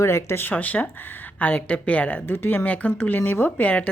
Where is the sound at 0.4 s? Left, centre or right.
Left.